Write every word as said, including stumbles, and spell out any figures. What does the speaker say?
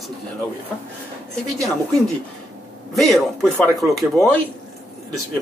Della UEFA, e vediamo, quindi, vero, puoi fare quello che vuoi.